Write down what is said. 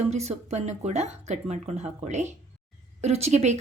ಕೊತ್ತಂಬರಿ ಸೊಪ್ಪನ್ನು ಕೂಡ ಕಟ್ ಮಾಡ್ಕೊಂಡು ಹಾಕ್ಕೊಳ್ಳಿ. ರುಚಿಗೆ.